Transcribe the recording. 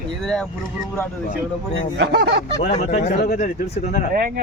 ఎదురే బురు బురు బురు అంటుంది చెవిలో. మొత్తం చదవకది తుడుసు తొందర.